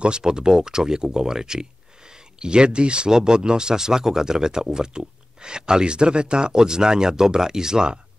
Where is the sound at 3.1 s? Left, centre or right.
Right.